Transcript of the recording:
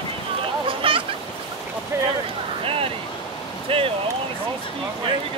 Okay, Maddie, Mateo, I want to see speed. Here we go.